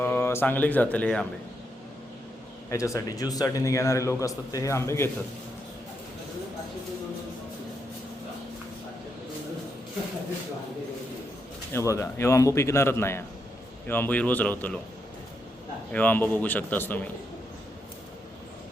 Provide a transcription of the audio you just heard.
सांगलीक जातले हे आंबे. ह्याच्यासाठी ज्यूससाठी घेणारे लोक असतात ते हे आंबे घेतात. हे बघा, ह्यो आंबो पिकणारच नाही, ह्यो आंबो हिरवोच राहतलो. ह्यो आंबो बघू शकतास तुम्ही.